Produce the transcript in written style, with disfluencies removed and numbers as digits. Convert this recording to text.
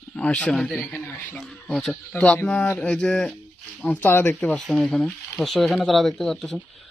আসছেন আর কি। আপনাদের এখানে আসলাম। আচ্ছা, তো আপনার এই যে চারা দেখতে পাচ্ছেন এখানে দর্শক, এখানে চারা দেখতে পাচ্ছেন।